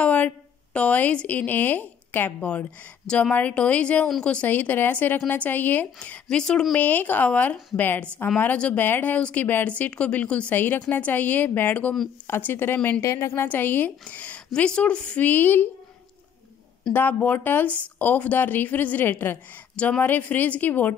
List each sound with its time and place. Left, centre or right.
0.0 s a sound: left
0.7 s speech: left
3.1 s speech: centre
4.5 s a woman's voice: left
5.9 s speech: centre
6.7 s a woman's voice: left
10.5 s a woman's voice: left
13.0 s speech: left
13.3 s speech: left; by 15.2 s centre
15.2 s a woman's voice: left
16.9 s speech: left
19.7 s speech: centre